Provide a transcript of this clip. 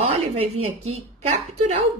Olha, vai vir aqui capturar o